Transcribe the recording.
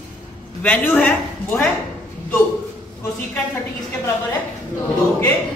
Value है वो है 2। कोसीकेंट 30 किसके बराबर है? 2 के।